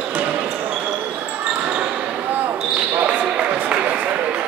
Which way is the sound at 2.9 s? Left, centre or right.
Right.